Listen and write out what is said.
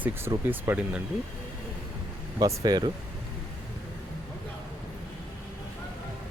6 rupees పడిందండి bus ఫేరు.